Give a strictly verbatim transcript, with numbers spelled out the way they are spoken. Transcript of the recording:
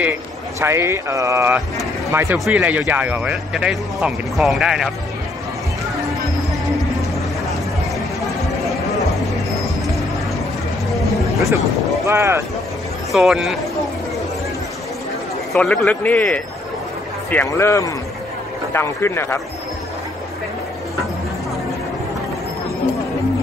ใช้เอ่อไม้เซลฟี่อะไรยาวๆก่อนจะได้ส่องเห็นคลองได้นะครับ รู้สึกว่า โซน โซนลึกๆนี่ เสียงเริ่ม ดังขึ้นนะครับ